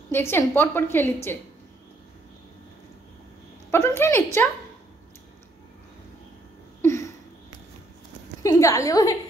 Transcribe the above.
দেখছেন পটপট খেয়ে নিচ্ছে, পটপট খেয়ে নিচ্ছ, গালেও।